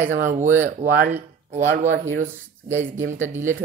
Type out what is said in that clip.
আমার world war heroes guys গেমটা delete.